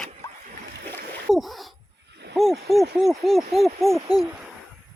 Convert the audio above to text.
Hu, hu, hu, hu, hu, hu, hu.